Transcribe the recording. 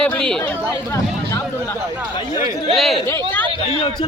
எப்படி? ஏய்.